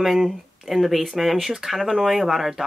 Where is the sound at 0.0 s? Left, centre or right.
Centre.